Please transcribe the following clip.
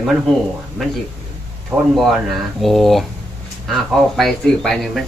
มันหูมันสิทนบ่นะ โอ้ หาเขาไปซื้อไปเนี่ยมัน